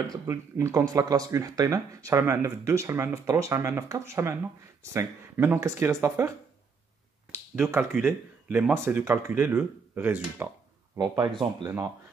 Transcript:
من compte في la classe 1 حطيناه، شحال ما عندنا في 2، شحال ما عندنا في 3، شحال ما عندنا في 4، شحال ما عندنا في 5. Maintenant, qu'est-ce qu'il reste à faire? De calculer les masses et de calculer le résultat. Alors par exemple, هنا.